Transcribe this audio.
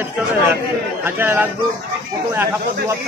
খাঁচায় রাখবো প্রথম এক সপ্তাহ 2 সপ্তাহ।